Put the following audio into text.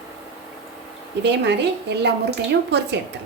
இதே மாதிரி எல்லா முறுக்கையும் பொரித்து எடுத்துடலாம்.